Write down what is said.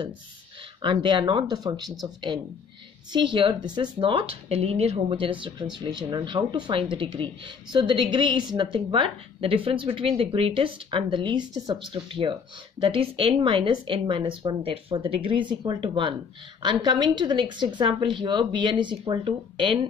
And they are not the functions of n. See here, this is not a linear homogeneous recurrence relation. And how to find the degree? So the degree is nothing but the difference between the greatest and the least subscript here. That is n minus n minus 1. Therefore, the degree is equal to 1. And coming to the next example here, Bn is equal to n.